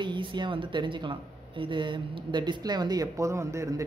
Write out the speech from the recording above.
ஈஸியாக வந்து தெரிஞ்சுக்கலாம். இது இந்த டிஸ்பிளே வந்து எப்போதும் வந்து இருந்துகிட்டே.